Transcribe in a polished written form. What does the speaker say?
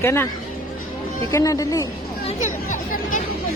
Ka na. Ika na, dali. Saan kayo pupunta?